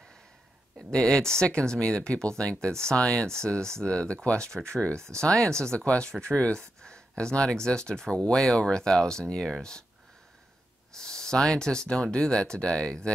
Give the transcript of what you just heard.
It sickens me that people think that science is the quest for truth. Science is the quest for truth has not existed for way over 1,000 years. Scientists don't do that today.